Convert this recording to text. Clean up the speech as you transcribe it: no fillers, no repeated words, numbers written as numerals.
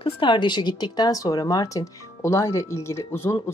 Kız kardeşi gittikten sonra Martin olayla ilgili uzun